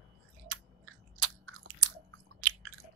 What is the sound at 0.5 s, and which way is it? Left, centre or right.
Chewing, right.